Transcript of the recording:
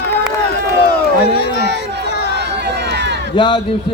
आणि ज्या दिवशी.